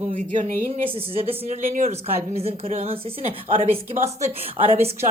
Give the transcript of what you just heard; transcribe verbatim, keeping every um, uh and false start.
Bu video neyin nesi? Size de sinirleniyoruz. Kalbimizin kırığının sesini arabeski bastık. Arabesk.